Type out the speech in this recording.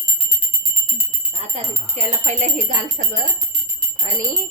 आता त्याला पहिलं हे घाल सगळं आणि.